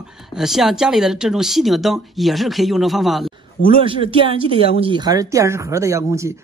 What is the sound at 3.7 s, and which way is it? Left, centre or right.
Speech, centre.